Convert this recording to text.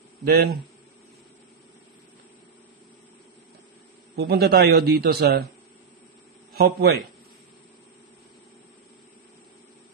Then, pupunta tayo dito sa Hopway.